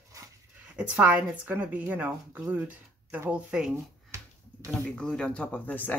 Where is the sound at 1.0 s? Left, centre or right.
Right.